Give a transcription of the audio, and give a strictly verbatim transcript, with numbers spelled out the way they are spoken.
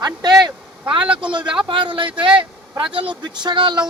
అంటే పాలకులు వ్యాపారులైతే ప్రజలు భిక్షగాళ్ళు.